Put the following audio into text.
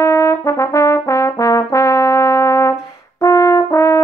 (no speech)